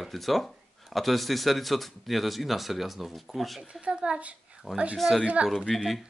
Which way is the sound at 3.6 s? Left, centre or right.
Right.